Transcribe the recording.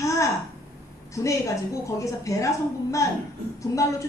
다 분해해가지고 거기에서 베라 성분만 분말로.